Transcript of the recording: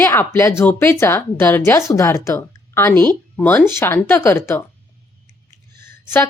आपल्या झोपेचा दर्जा सुधारतं आणि मन शांत करतं.